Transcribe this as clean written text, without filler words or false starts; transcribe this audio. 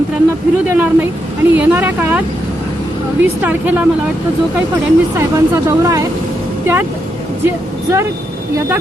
मंत्र्यांना फिरू देणार नाही. आणि येणाऱ्या काळात 20 तारखेला मला वाटतं जो काही फडणवीस साहेबांचा दौरा आहे, त्यात जे जर यदा.